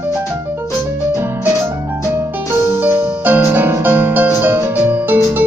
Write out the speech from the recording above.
(no speech)